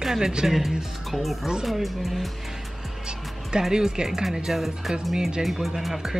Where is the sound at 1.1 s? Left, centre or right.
Centre.